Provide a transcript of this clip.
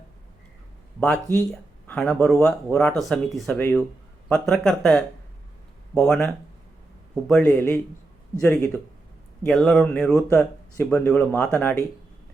ಬಾಕಿ ಹಣ ಬರುವ ಹೋರಾಟ ಸಮಿತಿ ಸಭೆಯು ಪತ್ರಕರ್ತ ಭವನ, ಹುಬ್ಬಳ್ಳಿಯಲ್ಲಿ ಜರುಗಿತು. ಎಲ್ಲರೂ ನಿವೃತ್ತ ಸಿಬ್ಬಂದಿಗಳು ಮಾತನಾಡಿ.